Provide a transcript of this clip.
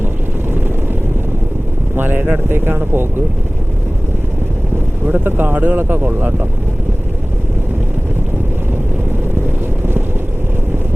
മലയുടെ അടുത്തേക്കാണ് പോക്ക്. ഇവിടുത്തെ കാടുകളൊക്കെ കൊള്ളാം കേട്ടോ.